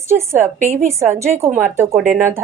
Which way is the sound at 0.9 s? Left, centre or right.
Centre.